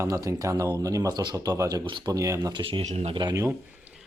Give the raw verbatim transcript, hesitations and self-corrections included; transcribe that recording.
Na ten kanał, no nie ma co szotować, jak już wspomniałem na wcześniejszym nagraniu.